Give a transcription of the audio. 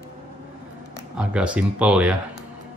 Agak simple ya.